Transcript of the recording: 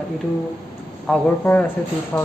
এইটো আগৰ পৰাই আছে।